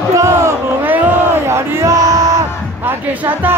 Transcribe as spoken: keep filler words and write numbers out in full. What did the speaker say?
¿Cómo me voy a olvidar aquella tarde?